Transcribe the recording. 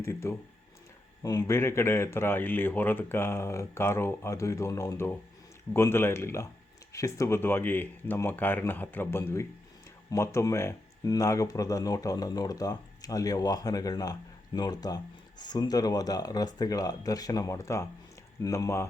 ನಿಂತಿತ್ತು. ಬೇರೆ ಕಡೆ ಥರ ಇಲ್ಲಿ ಹೊರದ ಕಾರು ಅದು ಇದು ಅನ್ನೋ ಒಂದು ಗೊಂದಲ ಇರಲಿಲ್ಲ. ಶಿಸ್ತುಬದ್ಧವಾಗಿ ನಮ್ಮ ಕಾರಿನ ಹತ್ತಿರ ಬಂದ್ವಿ. ಮತ್ತೊಮ್ಮೆ ನಾಗಪುರದ ನೋಟವನ್ನು ನೋಡ್ತಾ, ಅಲ್ಲಿಯ ವಾಹನಗಳನ್ನ ನೋಡ್ತಾ, ಸುಂದರವಾದ ರಸ್ತೆಗಳ ದರ್ಶನ ಮಾಡ್ತಾ ನಮ್ಮ.